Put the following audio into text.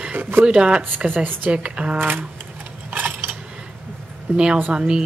Glue dots, because I stick nails on these.